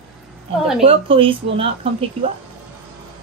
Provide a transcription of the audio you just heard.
And the quilt police will not come pick you up.